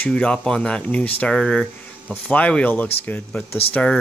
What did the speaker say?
Chewed up on that new starter. The flywheel looks good, but the starter